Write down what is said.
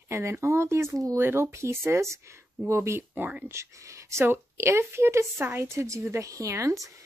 And then all these little pieces will be orange. So if you decide to do the hand,